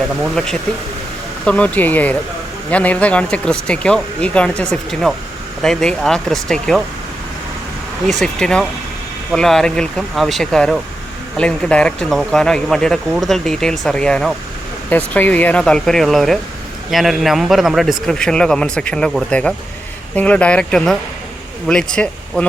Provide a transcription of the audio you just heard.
3,95,000. ഞാൻ നേരത്തെ കാണിച്ച ക്രിസ്റ്റയ്ക്കോ ഈ കാണിച്ച സ്വിഫ്റ്റിനോ, അതായത് ആ ക്രിസ്റ്റയ്ക്കോ ഈ സ്വിഫ്റ്റിനോ വല്ല ആരെങ്കിലും ആവശ്യക്കാരോ അല്ലെങ്കിൽ നിങ്ങൾക്ക് ഡയറക്റ്റ് നോക്കാനോ ഈ വണ്ടിയുടെ കൂടുതൽ ഡീറ്റെയിൽസ് അറിയാനോ ടെസ്റ്റ് ഡ്രൈവ് ചെയ്യാനോ താല്പര്യമുള്ളവർ, ഞാനൊരു നമ്പർ നമ്മുടെ ഡിസ്ക്രിപ്ഷനിലോ കമൻറ്റ് സെക്ഷനിലോ കൊടുത്തേക്കാം. നിങ്ങൾ ഡയറക്റ്റ് ഒന്ന് വിളിച്ച് ഒന്ന്.